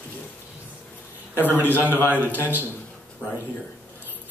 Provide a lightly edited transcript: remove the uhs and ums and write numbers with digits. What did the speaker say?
Everybody's undivided attention right here.